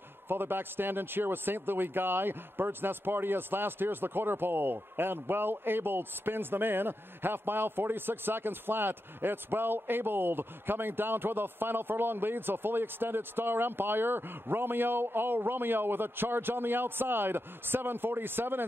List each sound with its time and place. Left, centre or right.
0.3 s a man's voice: right